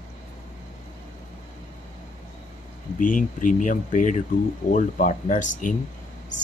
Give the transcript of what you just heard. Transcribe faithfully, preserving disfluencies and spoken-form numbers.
Being premium paid to old partners in.